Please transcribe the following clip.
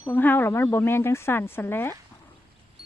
ของเฮาล่ะมันบ่แม่นจั่งซั้นซะแหล้ว